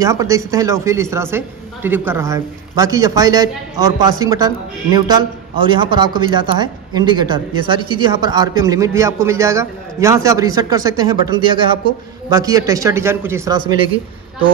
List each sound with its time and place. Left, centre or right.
0.0 s speech: centre